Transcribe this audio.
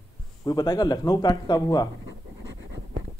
कोई बताएगा लखनऊ पैक्ट कब हुआ?